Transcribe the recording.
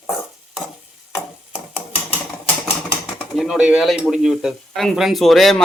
என்னுடைய வேலை முடிஞ்சு விட்டது ஃப்ரெண்ட்ஸ். ஒரே.